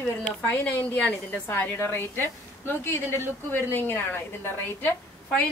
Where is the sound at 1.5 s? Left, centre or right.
Left.